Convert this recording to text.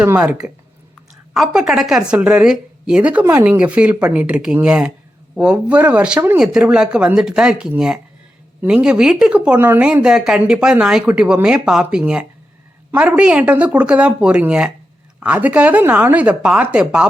கஷ்டமாக இருக்குது. அப்போ கடைக்காரர் சொல்கிறாரு, எதுக்குமா நீங்கள் ஃபீல் பண்ணிகிட்ருக்கீங்க? ஒவ்வொரு வருஷமும் நீங்கள் திருவிழாக்கு வந்துட்டு தான் இருக்கீங்க. நீங்கள் வீட்டுக்கு போனோடனே இந்த கண்டிப்பாக நாய்க்குட்டி பொம்மையை பார்ப்பீங்க, மறுபடியும் என்கிட்ட வந்து கொடுக்க தான் போகிறீங்க. அதுக்காக தான் நானும் இதை பார்த்தேன்.